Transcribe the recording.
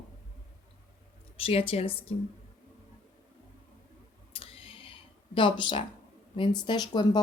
Przyjacielskim. Dobrze, więc też głęboko.